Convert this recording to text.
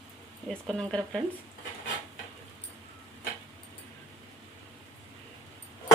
వేసుకున్నాం కదా ఫ్రెండ్స్.